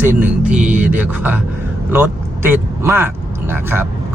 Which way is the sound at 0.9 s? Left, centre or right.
Centre.